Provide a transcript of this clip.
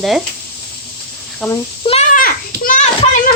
네. 잠깐만요. 희망아! 희망아!